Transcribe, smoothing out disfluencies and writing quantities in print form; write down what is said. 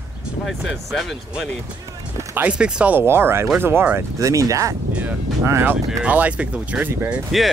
Somebody said 720. Ice pick saw the wall ride. Where's the wall ride? Do they mean that? Yeah. All right, I'll ice pick the Jersey barrier. Yeah.